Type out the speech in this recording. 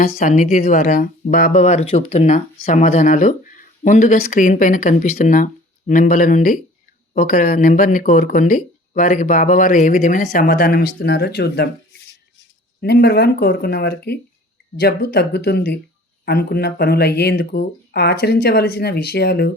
సన్నిధి ద్వారా బాబావారు చూపుతున్న సమాధానాలు. ముందుగా స్క్రీన్ పైన కనిపిస్తున్న నెంబర్ల నుండి ఒక నెంబర్ని కోరుకోండి. వారికి బాబావారు ఏ విధమైన సమాధానం ఇస్తున్నారో చూద్దాం. నెంబర్ 1 కోరుకున్న వారికి జబ్బు తగ్గుతుంది. అనుకున్న పనులు అయ్యేందుకు ఆచరించవలసిన విషయాలు.